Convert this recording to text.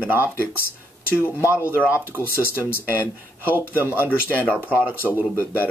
Optics to model their optical systems and help them understand our products a little bit better.